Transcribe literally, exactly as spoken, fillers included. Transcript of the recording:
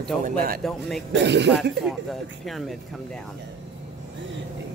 Don't let, don't make the platform, the pyramid come down.